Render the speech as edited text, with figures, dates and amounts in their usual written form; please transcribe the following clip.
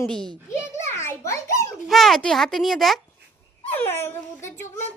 কি এগুলো eyeball candy? হ্যাঁ, তুই হাতে নিয়ে দেখ। আমার ভূতের চোখ না।